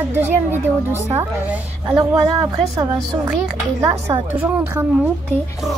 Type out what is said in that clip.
Deuxième vidéo de ça. Alors voilà, après ça va s'ouvrir et là ça va toujours en train de monter.